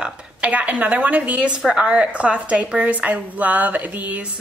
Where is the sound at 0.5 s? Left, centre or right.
Right.